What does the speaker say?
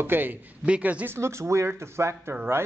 Okay, because this looks weird to factor, right?